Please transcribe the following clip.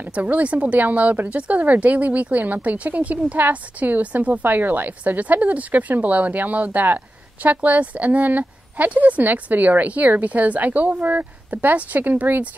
It's a really simple download, but it just goes over daily, weekly, and monthly chicken keeping tasks to simplify your life. So just head to the description below and download that checklist, and then head to this next video right here because I go over the best chicken breeds.